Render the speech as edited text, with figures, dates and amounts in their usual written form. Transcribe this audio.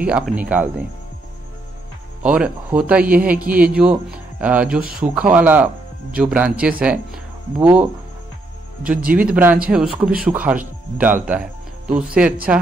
आप निकाल दें। और होता यह है कि ये जो सूखा वाला जो ब्रांचेस है वो जो जीवित ब्रांच है उसको भी सुखा डालता है, तो उससे अच्छा।